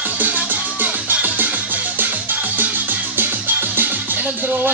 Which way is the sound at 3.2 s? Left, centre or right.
Right.